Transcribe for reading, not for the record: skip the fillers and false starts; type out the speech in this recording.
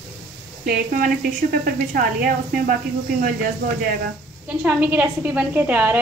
Plate में मैंने tissue paper बिछा लिया है, उसमें बाकी कुकिंग ऑयल जज्ब हो जाएगा। चिकन शामी की रेसिपी बन के तैयार है।